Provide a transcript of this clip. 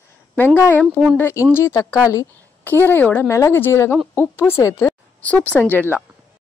வெங்காயம், பூண்டு, இஞ்சி, தக்காளி, கீரையோட மிளகு, ஜீரகம், உப்பு சேர்த்து சூப் செஞ்சிடலாம்.